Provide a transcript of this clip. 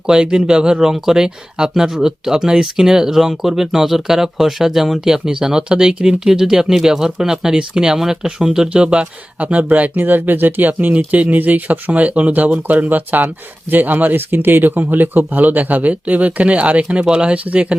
কয়েকদিন ব্যবহার রং করে আপনার আপনার স্কিনে রং করবে নজর কাড়া ফর্সা, যেমনটি আপনি চান। অর্থাৎ এই ক্রিমটিও যদি আপনি ব্যবহার করেন, আপনার স্কিনে এমন একটা সৌন্দর্য বা আপনার ব্রাইটনেস আসবে যেটি আপনি নিজেই সবসময় অনুধাবন করেন বা চান যে আমার স্কিনটি এইরকম হলে খুব ভালো দেখাবে। তো এখানে বলা হয়েছে যে এখানে।